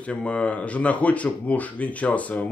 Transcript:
Жена хочет, чтобы муж венчался.